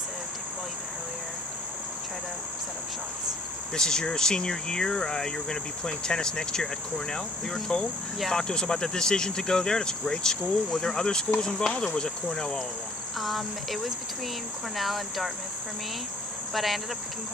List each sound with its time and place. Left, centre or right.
3.7 s speech: centre
13.2 s cricket: centre
16.5 s cricket: centre